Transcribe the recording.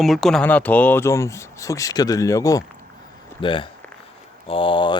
물건 하나 더 좀 소개시켜 드리려고, 네.